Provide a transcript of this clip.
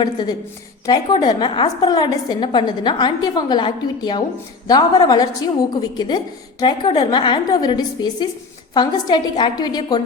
பயன்படுத்துது. Trichoderma ஆஸ்பரலாடஸ் என்ன பண்ணுதுன்னா antifungal ஆக்டிவிட்டியாகவும் தாவர வளர்ச்சியும் ஊக்குவிக்குது. ட்ரைகோடர்மா ஆன்டோவிரிடிஸ் ஸ்பீசிஸ் ஃபங்கஸ்டாட்டிக் ஆக்டிவிட்டியை கொண்ட.